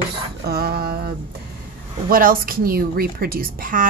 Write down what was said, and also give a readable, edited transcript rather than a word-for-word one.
What else can you reproduce?